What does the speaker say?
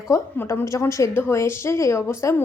দেখো মোটামুটি যখন সেদ্ধ হয়ে এসছে সেই অবস্থায়।